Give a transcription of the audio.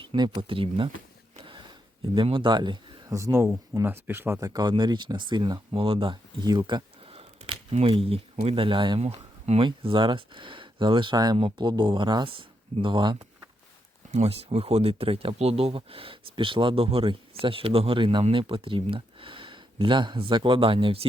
Не потрібна. Йдемо далі. Знову у нас пішла така однорічна сильна молода гілка. Ми її видаляємо. Ми зараз залишаємо плодова. Раз, два. Ось виходить третя плодова, пішла догори. Вся, що догори, нам не потрібна. Для закладання в цій